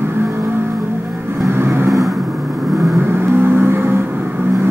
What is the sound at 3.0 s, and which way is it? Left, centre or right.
Vehicle, right.